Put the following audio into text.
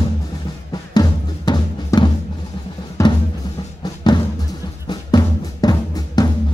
(no speech)